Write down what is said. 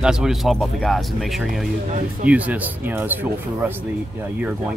That's what we just talk about the guys and make sure you use this as fuel for the rest of the year going.